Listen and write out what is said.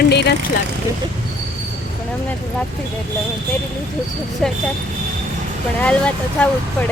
ઠંડી નથી લાગતી. પણ અમને તો લાગતી જ, એટલે અમે પહેરી લીધું છે સ્વેટર, પણ હાલવા તો જવું જ પડે.